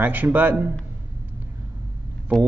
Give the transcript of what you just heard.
Action button,